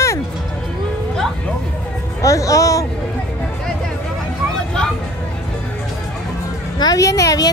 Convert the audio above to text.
Oh, oh. No, ahí viene, ahí viene.